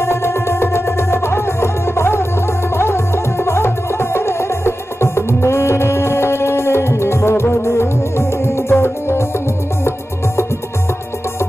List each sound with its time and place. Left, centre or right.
0.0 s music: left